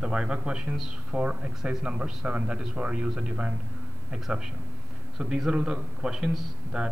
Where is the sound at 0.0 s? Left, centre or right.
Centre.